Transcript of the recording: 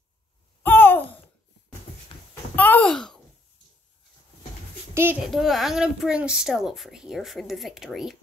Oh! Oh! Did it. I'm gonna bring Stelle over here for the victory.